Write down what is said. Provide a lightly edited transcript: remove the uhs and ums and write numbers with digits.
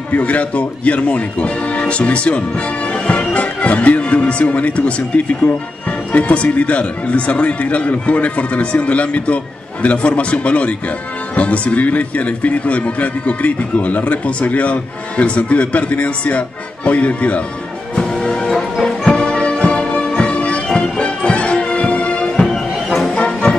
Limpio, grato y armónico. Su misión, también de un liceo humanístico científico, es posibilitar el desarrollo integral de los jóvenes fortaleciendo el ámbito de la formación valórica, donde se privilegia el espíritu democrático crítico, la responsabilidad, el sentido de pertinencia o identidad.